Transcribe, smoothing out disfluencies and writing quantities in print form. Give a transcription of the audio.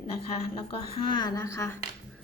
นะคะ แล้วก็5นะคะ